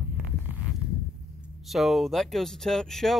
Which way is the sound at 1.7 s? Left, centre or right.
Centre.